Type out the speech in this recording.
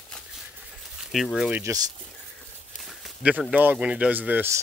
He really just different dog when he does this.